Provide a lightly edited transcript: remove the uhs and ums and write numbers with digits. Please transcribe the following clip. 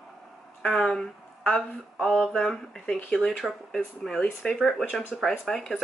Of all of them, I think Heliotrope is my least favorite, which I'm surprised by because